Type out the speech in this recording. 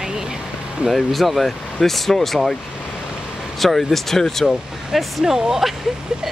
No, he's not there. This snort's like... Sorry, this turtle. A snort.